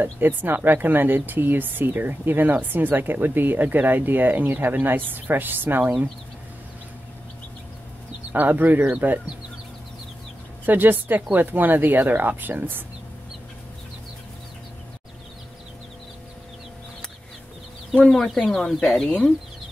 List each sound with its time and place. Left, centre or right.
0.2 s speech: right
8.3 s speech: right
10.6 s speech: right
17.9 s speech: centre